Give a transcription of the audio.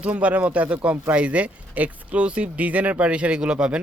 প্রথমবারের মতো এত কম প্রাইসে এক্সক্লুসিভ ডিজাইনের পাড়ি শাড়িগুলো পাবেন।